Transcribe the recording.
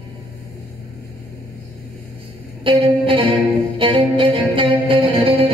(no speech)